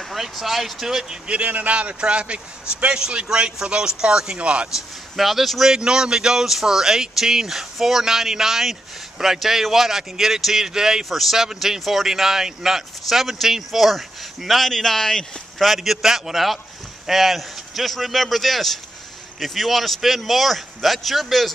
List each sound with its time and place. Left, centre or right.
0.1 s speech: centre
1.2 s speech: right
4.7 s speech: centre
5.7 s speech: centre
15.6 s speech: centre